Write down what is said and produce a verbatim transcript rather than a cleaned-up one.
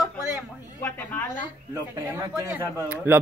Podemos ir. Guatemala. Lo ven aquí en El Salvador. Lo